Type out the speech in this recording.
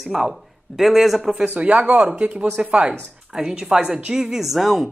Decimal. Beleza, professor. E agora, o que que você faz? A gente faz a divisão.